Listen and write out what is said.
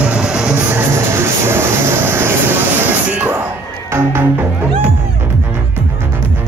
Sequel.